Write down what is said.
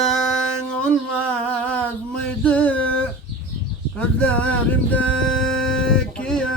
Olmaz mıydı gözlerimdeki?